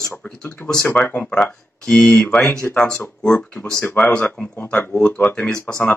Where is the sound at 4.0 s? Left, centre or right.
Left.